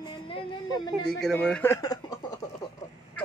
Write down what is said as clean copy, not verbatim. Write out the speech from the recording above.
Hindi ka naman.